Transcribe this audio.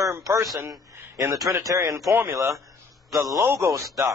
Term person in the Trinitarian formula, the Logos doctrine.